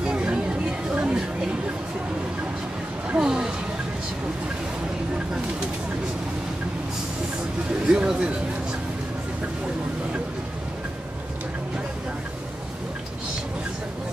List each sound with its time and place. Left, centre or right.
0.0 s chatter: right
3.2 s a sound: centre
7.9 s speech: centre